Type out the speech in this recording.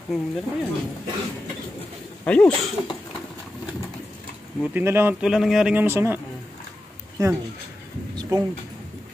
Dalawa yan. Ayos! Buti na lang at wala nangyari nga masama. Yan. Spong.